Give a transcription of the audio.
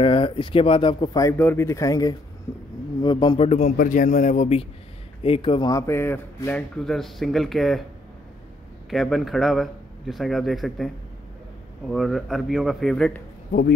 इसके बाद आपको 5 डोर भी दिखाएंगे, वो bumper to bumper genuine है वो भी। एक वहाँ पे land cruiser single के कैबन खड़ा हुआ है जैसा कि आप देख सकते हैं, और अरबियों का फेवरेट वो भी।